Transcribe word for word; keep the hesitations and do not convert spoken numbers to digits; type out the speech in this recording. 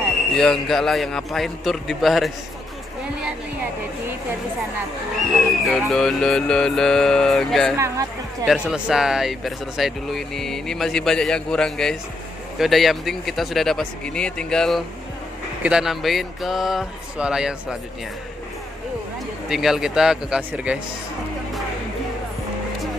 Ya enggak lah, yang ngapain tur di Bares? Ya lihat-lihat, jadi biar bisa nabung. Lo lo lo lo lo, enggak. Semangat kerja. Biar selesai, biar selesai dulu ini. Ini masih banyak yang kurang guys. Ya udah, yang penting kita sudah dapat segini, tinggal kita nambahin ke swalayan selanjutnya. Yuk, lanjut. Tinggal kita ke kasir guys.